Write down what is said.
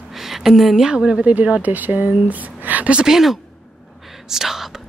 And then, yeah, whenever they did auditions, there's a piano. Stop.